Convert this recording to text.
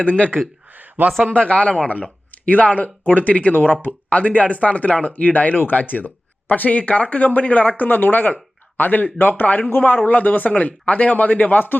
നിങ്ങൾക്ക് വസന്തകാലമാണല്ലോ. ഇതാണ് കൊടുത്തിരിക്കുന്ന ഉറപ്പ്. അതിന്റെ അടിസ്ഥാനത്തിലാണ് ഈ ഡയലോഗ് കാച്ചിയത്. പക്ഷേ ഈ കറക്ക് കമ്പനികൾ ഇറക്കുന്ന നുണകൾ, അതിൽ ഡോക്ടർ അരുൺകുമാർ ഉള്ള ദിവസങ്ങളിൽ അദ്ദേഹം അതിന്റെ വസ്തുത